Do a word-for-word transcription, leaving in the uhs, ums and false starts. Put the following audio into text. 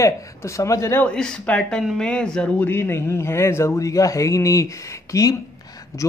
तो समझ रहे हो, इस पैटर्न में ज़रूरी नहीं है, ज़रूरी क्या है ही नहीं कि जो।